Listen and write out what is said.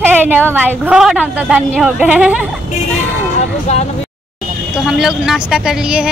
है। My God, हम तो धन्य हो गए। तो हम लोग नाश्ता कर लिए हैं।